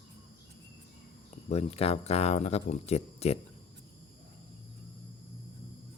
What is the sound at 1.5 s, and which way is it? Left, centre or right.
Speech, left.